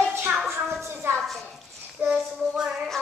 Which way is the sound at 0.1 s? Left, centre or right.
Right.